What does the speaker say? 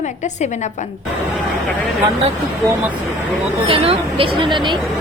একটা 7 আপ আনতে। ঠান্ডা একটু কম আছে। কেন বেশি ঠান্ডা নেই?